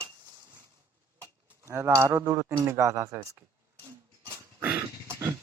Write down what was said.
এলা আরো দুটো তিনটে গাছ আছে আজকে।